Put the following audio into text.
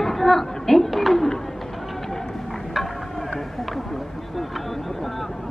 エントリー。